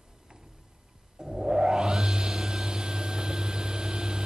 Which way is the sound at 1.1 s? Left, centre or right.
Centre.